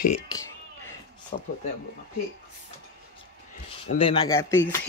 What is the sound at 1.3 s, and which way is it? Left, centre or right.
Speech, centre.